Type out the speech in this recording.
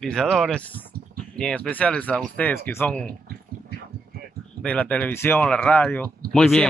Auspiciadores y en especiales a ustedes que son de la televisión, la radio. Muy bien.